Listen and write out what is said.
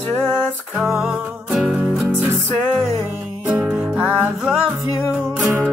Just call to say I love you.